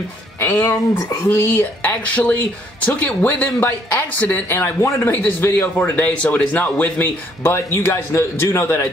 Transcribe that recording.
And he actually took it with him by accident, and I wanted to make this video for today, so it is not with me, but you guys do know that I